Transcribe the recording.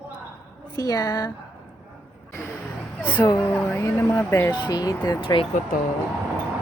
See ya! So, ayun na mga beshi. Tinatry ko to.